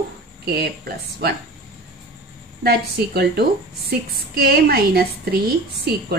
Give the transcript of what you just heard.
K plus 1. That is equal to 6k minus 3 is equal.